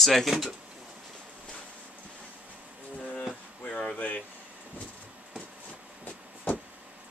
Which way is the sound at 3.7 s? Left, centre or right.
Left.